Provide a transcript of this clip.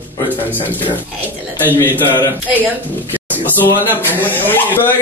50 centire. Helytelen. Egy méterre. Igen. Szóval nem, amúgy.